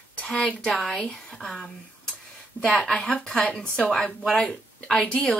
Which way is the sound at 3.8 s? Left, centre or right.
Centre.